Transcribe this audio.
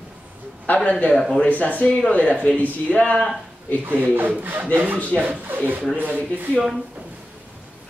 Hablan de la pobreza cero, de la felicidad, denuncian problemas de gestión.